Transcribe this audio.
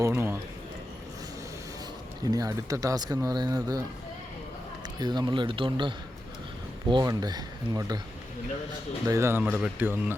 ഡോണുവാ. ഇനി അടുത്ത ടാസ്ക് എന്ന് പറയുന്നത് ഇത് നമ്മൾ എടുത്തുകൊണ്ട് പോകണ്ടേ എങ്ങോട്ട്? ഇതാ നമ്മുടെ പെട്ടി ഒന്ന്.